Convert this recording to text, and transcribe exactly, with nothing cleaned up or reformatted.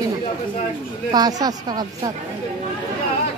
Pasas, kakabsat.